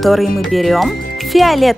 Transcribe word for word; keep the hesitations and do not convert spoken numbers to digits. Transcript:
Который мы берем фиолетовый.